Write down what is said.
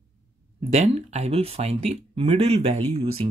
Then I will find the middle value using